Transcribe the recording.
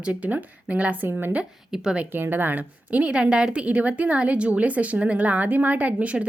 സബ്ജക്റ്റിനും നിങ്ങൾ അസൈൻമെൻറ്റ് ഇപ്പോൾ വെക്കേണ്ടതാണ്. ഇനി 2024 ജൂലൈ സെഷനിൽ നിങ്ങൾ ആദ്യമായിട്ട് അഡ്മിഷൻ എടുത്ത